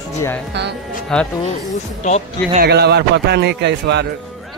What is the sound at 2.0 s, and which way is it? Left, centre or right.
Speech, left.